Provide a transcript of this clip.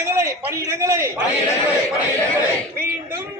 பணியிடங்களை மீண்டும்.